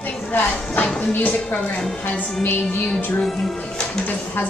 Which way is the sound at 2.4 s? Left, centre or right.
Left.